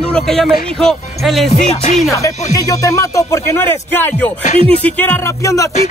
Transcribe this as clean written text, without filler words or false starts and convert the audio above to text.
Duro que ya me dijo el en sí China. ¿Sabes por qué yo te mato? Porque no eres gallo. Y ni siquiera rapeando aquí.